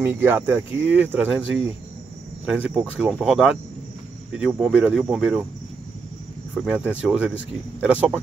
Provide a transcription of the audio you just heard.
Me guiar até aqui, 300 e poucos quilômetros rodados. Pedi o bombeiro ali, o bombeiro foi bem atencioso, ele disse que era só para